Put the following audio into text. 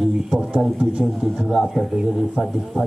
Di portare più gente giù là per vedere, fare.